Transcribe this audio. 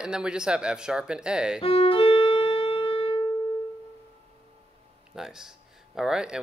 And then we just have F sharp and A. Nice. All right, and